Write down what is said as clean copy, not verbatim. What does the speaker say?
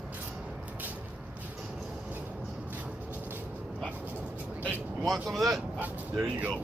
Hey, you want some of that? There you go.